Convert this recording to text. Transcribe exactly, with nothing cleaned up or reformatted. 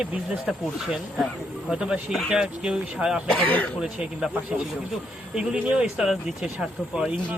বিজনেসটা করছেন, হয়তোবা সেইটা কেউ সা- আপনাকে হেল্প করেছে কিংবা পাশে ছিল, কিন্তু এগুলি নিয়েও স্ট্যাটাস দিচ্ছে স্বার্থপর।